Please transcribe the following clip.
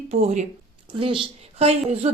Погріб. Лиш хай з.